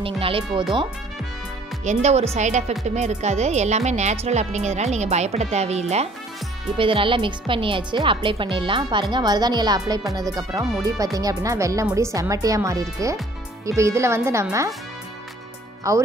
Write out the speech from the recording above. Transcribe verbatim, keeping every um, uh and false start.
பண்ணிங்கனாலே போதும். எந்த ஒரு சைடு எஃபெக்ட்டுமே இருக்காது. எல்லாமே நேச்சுரல் அப்படிங்கிறதுனால நீங்கள் பயப்பட தேவையில்லை. இப்போ இதை நல்லா மிக்ஸ் பண்ணியாச்சு, அப்ளை பண்ணிடலாம். பாருங்கள், மருதாணி இலை அப்ளை பண்ணதுக்கப்புறம் முடி பார்த்திங்க அப்படின்னா வெள்ளை முடி செமட்டியாக மாறி இருக்குது. இப்போ இதில் வந்து நம்ம அவுரி